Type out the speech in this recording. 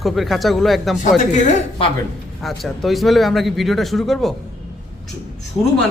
খোপের খাঁচাগুলো একদম 35 সাথে কেড়ে পাবেন। আচ্ছা, তো ইসমাইল ভাই, আমরা কি ভিডিওটা শুরু করব? শুরু মানে।